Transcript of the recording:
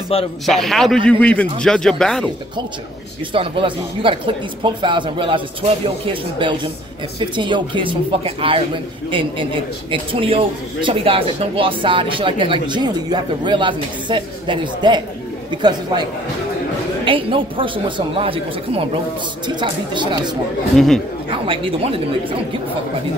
So how do you even judge a battle? The culture. You're starting to realize you got to click these profiles and realize it's 12-year-old kids from Belgium and 15-year-old kids from fucking Ireland and 20-year-old chubby guys that don't go outside and shit like that. Like, generally, you have to realize and accept that it's that. Because it's like, ain't no person with some logic will say, come on, bro, T-Top beat the shit out of Swamp. I don't like neither one of them niggas. I don't give a fuck about neither.